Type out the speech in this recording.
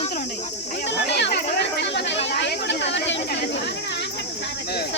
అవి కూడా కవర్ చేయండి సార్.